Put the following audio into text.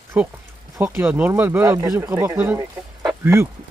Çok ufak ya. Normal böyle bizim kabakların büyük.